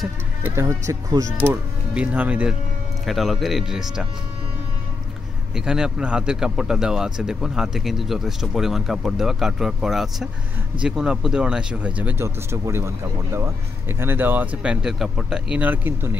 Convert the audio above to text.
এটা হচ্ছে খুশবুর বিন হামিদের ক্যাটালগের এই ড্রেসটা। এখানে আপনার হাতের কাপড়টা দেওয়া আছে, দেখুন হাতে কিন্তু যথেষ্ট পরিমাণ কাপড় দেওয়া, কাটওয়ার্ক করা আছে, যে কোনো আপুদের অনায়াসে হয়ে যাবে, যথেষ্ট পরিমাণ কাপড় দেওয়া। এখানে দেওয়া আছে প্যান্টের কাপড়টা, ইনার কিন্তু নেই।